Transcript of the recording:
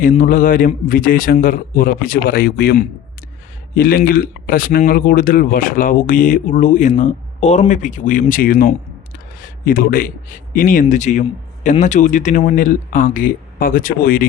എന്നുള്ള കാര്യം വിജയശങ്കർ ഉറപ്പിച്ചു പറയുകയും ഇല്ലെങ്കിൽ പ്രശ്നങ്ങൾ കൂടുതൽ വഷളാവുകയേ ഉള്ളൂ എന്ന് ഓർമ്മിപ്പിക്കുകയും ചെയ്യുന്നു. ഇതോടെ ഇനി എന്തു ചെയ്യും എന്ന ചോദ്യത്തിനു മുന്നിൽ ആകെ പകച്ചു പോയിരിക്കും.